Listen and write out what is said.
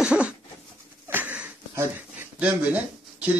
Hadi dön böyle. Kedi.